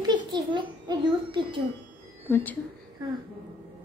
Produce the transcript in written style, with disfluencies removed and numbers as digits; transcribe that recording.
पीती में मैं दूध पीती हूँ। अच्छा। हाँ।